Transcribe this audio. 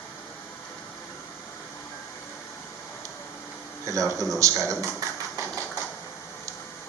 എല്ലാവർക്കും നമസ്കാരം.